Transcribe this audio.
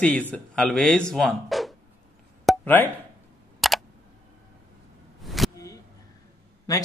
Is always 1, right?